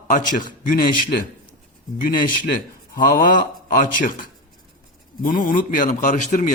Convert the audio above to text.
Açık, güneşli. Güneşli, hava açık. Bunu unutmayalım, karıştırmayalım.